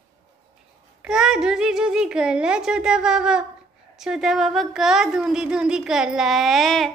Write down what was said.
का धुंधी धुंधी कर रहा है छोटा बाबा, छोटा बाबा का धुंधी धुंधी कर रहा है।